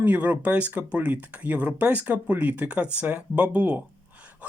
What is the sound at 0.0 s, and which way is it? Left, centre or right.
Speech, right.